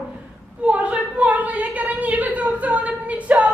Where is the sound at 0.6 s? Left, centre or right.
Centre.